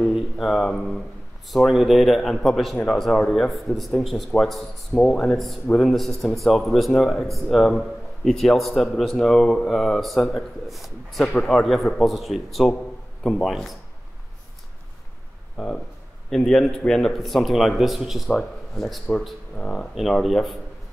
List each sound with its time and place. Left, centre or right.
0.1 s a man's voice: centre
5.0 s speech: centre
5.3 s a man's voice: centre
15.5 s a man's voice: centre
20.0 s a man's voice: centre